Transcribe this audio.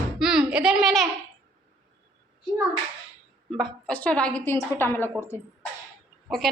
ಎದ್ದೇಳ ಮೇಲೆ ಬಾ. ಫಸ್ಟು ರಾಗಿ ತಿನ್ನಿಸ್ಬಿಟ್ಟು ಆಮೇಲೆ ಕೊಡ್ತೀನಿ. ಓಕೆ.